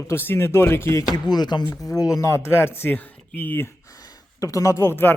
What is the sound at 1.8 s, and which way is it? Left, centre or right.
Speech, left.